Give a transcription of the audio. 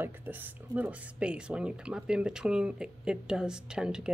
Like this little space when you come up in between, it does tend to get.